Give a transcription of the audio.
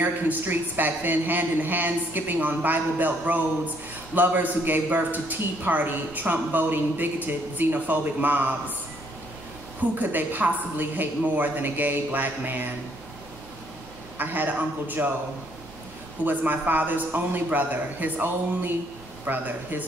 American streets back then, hand in hand, skipping on Bible Belt roads, lovers who gave birth to Tea Party, Trump voting, bigoted, xenophobic mobs. Who could they possibly hate more than a gay black man? I had an Uncle Joe, who was my father's only brother, his only brother, his